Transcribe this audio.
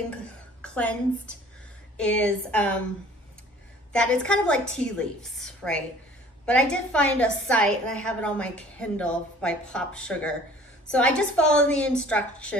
Cleansed is that it's kind of like tea leaves, right? But I did find a site, and I have it on my Kindle by PopSugar. So I just follow the instructions.